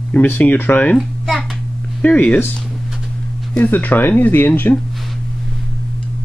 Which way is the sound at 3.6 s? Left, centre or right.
Left.